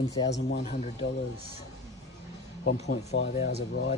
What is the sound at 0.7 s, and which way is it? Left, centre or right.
Speech, left.